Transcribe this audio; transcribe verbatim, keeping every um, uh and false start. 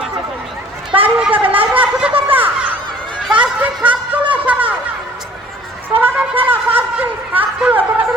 দাঁড়িয়ে যাবে। লাইনে আছো তো তোমরা? ফার্স্ট হাত তুলো সবাই। তোমাদের খেলা, ফার্স্ট হাত তুলো তোমাদের।